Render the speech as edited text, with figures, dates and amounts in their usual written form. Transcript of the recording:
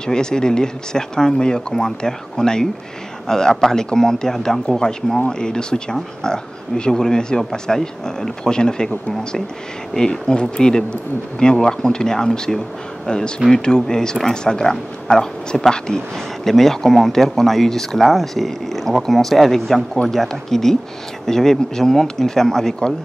Je vais essayer de lire certains meilleurs commentaires qu'on a eus, à part les commentaires d'encouragement et de soutien. Je vous remercie au passage. Le projet ne fait que commencer et on vous prie de bien vouloir continuer à nous suivre sur YouTube et sur Instagram. Alors, c'est parti. Les meilleurs commentaires qu'on a eu jusque-là, c'est, on va commencer avec Janko Diatta qui dit: Je monte une ferme avicole.